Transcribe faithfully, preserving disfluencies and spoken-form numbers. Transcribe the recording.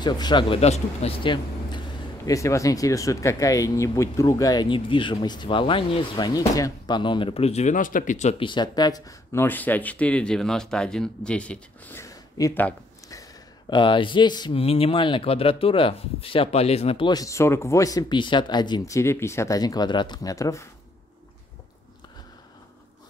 Все в шаговой доступности. Если вас интересует какая-нибудь другая недвижимость в Алании, звоните по номеру плюс девяносто пятьсот пятьдесят пять ноль шестьдесят четыре девяносто один десять. Итак, здесь минимальная квадратура, вся полезная площадь сорок восемь пятьдесят один тире пятьдесят один квадратных метров.